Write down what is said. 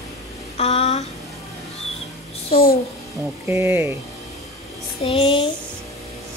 A. So. Oke. C.